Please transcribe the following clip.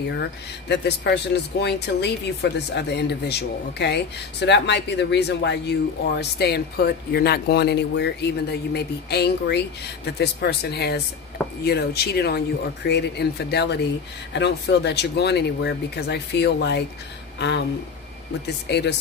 That this person is going to leave you for this other individual, okay? So that might be the reason why you are staying put. You're not going anywhere, even though you may be angry that this person has, you know, cheated on you or created infidelity. I don't feel that you're going anywhere because I feel like with this Eight of